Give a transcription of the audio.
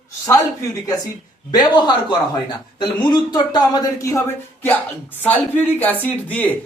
Sulphuric acid ব্যবহার করা হয় না। তাহলে মূল উত্তরটা আমাদের কি হবে? কি সালফিউরিক অ্যাসিড দিয়ে